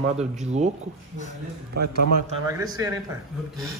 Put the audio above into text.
De louco. Pai, tá emagrecendo, hein, pai? Eu tô.